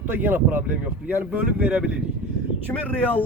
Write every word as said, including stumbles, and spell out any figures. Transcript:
Da yenə problem yoxdur. Yəni bölüb verə bilirik. Kimin real.